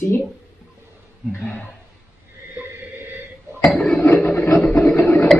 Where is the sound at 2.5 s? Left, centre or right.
Right.